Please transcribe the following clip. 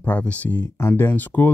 Privacy, and then scroll.